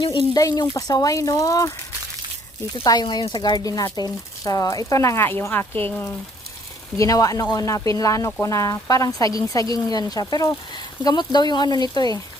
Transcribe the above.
Yung inday yung pasaway, no? Dito tayo ngayon sa garden natin. So, ito na nga yung aking ginawa noon na pinlano ko na parang saging-saging yun siya. Pero gamot daw yung ano nito eh.